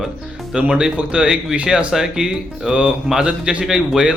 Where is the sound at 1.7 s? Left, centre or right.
Centre.